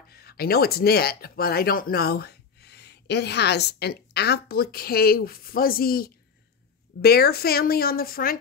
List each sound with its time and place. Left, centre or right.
0.1 s speech: left